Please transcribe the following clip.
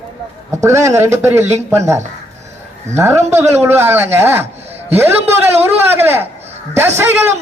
அப்படிதான் எங்க ரெண்டு பேரையும் லிங்க் பண்ணார். நரம்புகள் உருவாகலைங்க, எலும்புகள் உருவாகல, தசைகளும்.